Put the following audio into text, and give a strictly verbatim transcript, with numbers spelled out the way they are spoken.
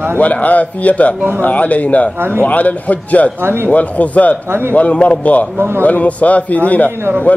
والعافية علينا وعلى الحجاج والخزاة والمرضى والمسافرين.